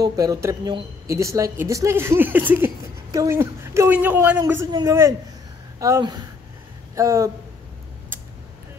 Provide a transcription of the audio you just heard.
Pero trip nyong i-dislike, i-dislike. Sige, gawin nyo kung anong gusto nyong gawin.